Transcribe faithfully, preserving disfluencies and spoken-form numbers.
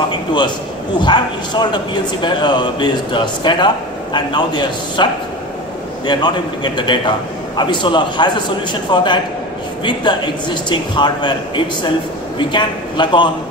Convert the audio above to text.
Talking to us who have installed a P L C uh, based uh, SCADA and now they are stuck. They are not able to get the data. Avisolar has a solution for that. With the existing hardware itself, we can plug on.